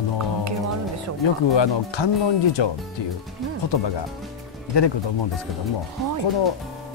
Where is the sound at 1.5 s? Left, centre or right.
Left.